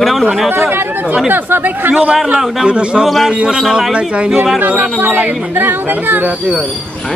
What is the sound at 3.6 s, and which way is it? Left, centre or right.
Speech, centre.